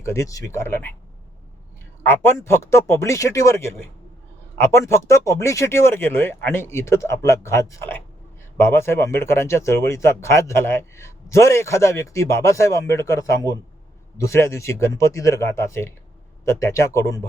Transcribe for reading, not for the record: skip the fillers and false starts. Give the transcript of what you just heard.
कधीच स्वीकारलं नाही. आपण फक्त पब्लिसिटीवर गेलोय, आपण फक्त पब्लिसिटीवर गेलोय आणि इथंच आपला घात झालाय. बाबासाहेब आंबेडकरांच्या चळवळीचा घात झालाय. जर एखादा व्यक्ती बाबासाहेब आंबेडकर सांगून दुसऱ्या दिवशी गणपती जर गात असेल तर त्याच्याकडून.